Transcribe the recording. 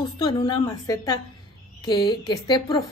Justo en una maceta que esté profunda.